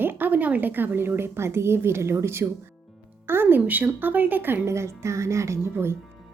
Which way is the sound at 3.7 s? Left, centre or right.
Right.